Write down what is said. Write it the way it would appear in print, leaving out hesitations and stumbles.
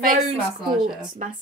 Face Rose massager. quartz.